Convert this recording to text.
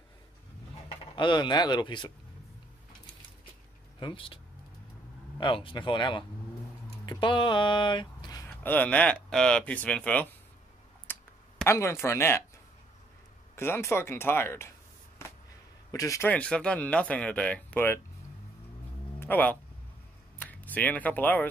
Other than that little piece of... Whomst? Oh, it's Nicole and Emma. Goodbye! Other than that piece of info, I'm going for a nap. Because I'm fucking tired. Which is strange, because I've done nothing today, but... oh well. See you in a couple hours.